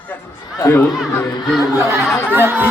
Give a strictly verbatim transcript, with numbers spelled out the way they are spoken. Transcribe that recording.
네, 어, 네, 기억납니다. 그냥.